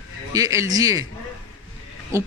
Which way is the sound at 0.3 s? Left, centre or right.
Centre.